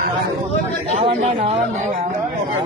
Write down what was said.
නාවන්න නාවන්න.